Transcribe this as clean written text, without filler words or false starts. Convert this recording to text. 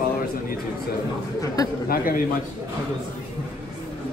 Followers on YouTube, so not gonna be much publicity.